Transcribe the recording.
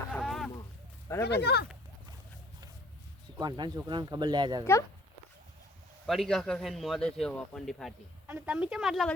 આખા ગામમાં. બરાબર ને? કોણભાઈ છોકરાને ખબર લેવા જતા. પડી ગયા ખાઈને મોદો થયો, પંડી ફાટી. અને તમે કેમ આટલા બધા?